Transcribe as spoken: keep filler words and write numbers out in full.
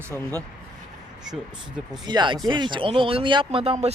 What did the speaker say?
Sonunda şu su deposu kafasını Ya geç aşağı onu onu yapmadan.